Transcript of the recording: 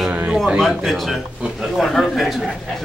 You want my picture. You want her picture.